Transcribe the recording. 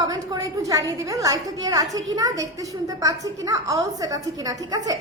Comment করে একটু জানিয়ে দিবেন লাইভটা ক্লিয়ার আছে কিনা, দেখতে শুনতে পাচ্ছি কিনা, অল সেট আছে কিনা, ঠিক আছে?